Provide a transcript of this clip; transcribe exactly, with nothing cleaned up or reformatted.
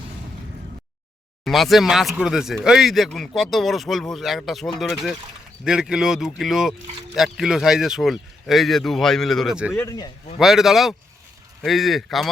মাছে মাছ করে দিয়েছে। এই দেখুন কত বড় শোল, একটা শোল ধরেছে, দেড় কিলো, দু কিলো, এক কিলো সাইজের শোল। এই যে দু ভাই মিলে ধরেছে। ভাই একটু দাঁড়াও। এই যে কামা।